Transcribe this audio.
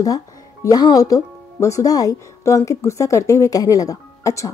वसुधा यहाँ आओ तो। वसुधा आई तो अंकित गुस्सा करते हुए कहने लगा, अच्छा।